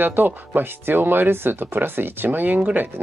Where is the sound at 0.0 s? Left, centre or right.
Right.